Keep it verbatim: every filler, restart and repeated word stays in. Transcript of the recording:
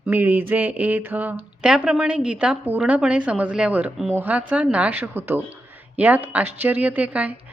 मिळिजे एथ. त्याप्रमाणे गीता पूर्णपणे समजल्यावर मोहाचा नाश होतो, यात आश्चर्य ते काय?